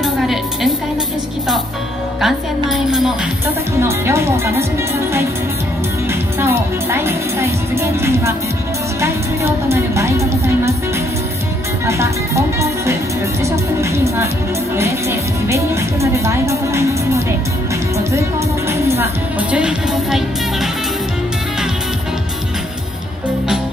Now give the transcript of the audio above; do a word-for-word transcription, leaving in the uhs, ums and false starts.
広がる雲海の景色と岸線の合間のひとときの涼をお楽しみください。なお、大雲海出現時には視界不良となる場合がございます。また、本コースグッズショップ付近は濡れて滑りやすくなる場合がございますので、ご通行の際にはご注意ください。